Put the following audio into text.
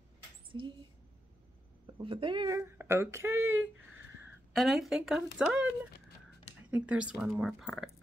See, over there. Okay. And I think I'm done. I think there's one more part.